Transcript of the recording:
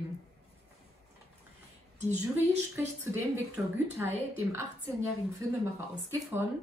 Die Jury spricht zudem Viktor Gütei, dem 18-jährigen Filmemacher aus Gifhorn,